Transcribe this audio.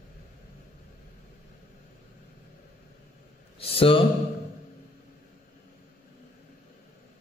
Sir.